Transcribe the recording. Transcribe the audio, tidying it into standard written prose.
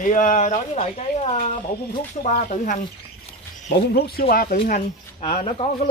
Thì đối với lại cái bộ phun thuốc số 3 tự hành, bộ phun thuốc số 3 tự hành, nó có cái.